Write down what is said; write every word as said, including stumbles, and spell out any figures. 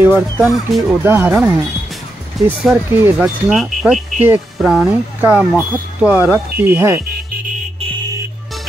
परिवर्तन की उदाहरण है। ईश्वर की रचना प्रत्येक प्राणी का महत्व रखती है।